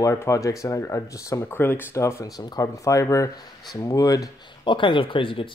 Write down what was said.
projects, and I just some acrylic stuff and some carbon fiber, some wood, all kinds of crazy good